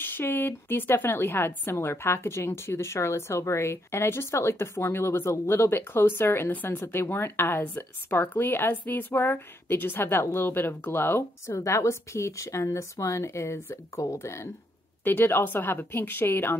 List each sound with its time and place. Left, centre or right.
0.0 s a woman's voice: left
15.0 s a woman's voice: left